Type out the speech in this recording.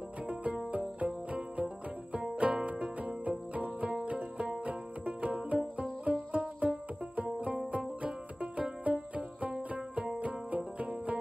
(no speech)